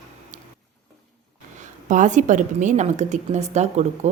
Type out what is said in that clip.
பாசிப்பருப்புமே நமக்கு திக்னஸ் தான் கொடுக்கும்.